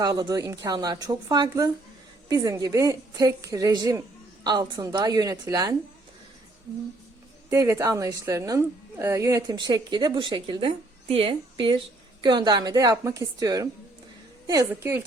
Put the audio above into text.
Sağladığı imkanlar çok farklı. Bizim gibi tek rejim altında yönetilen devlet anlayışlarının yönetim şekli de bu şekilde diye bir gönderme de yapmak istiyorum. Ne yazık ki.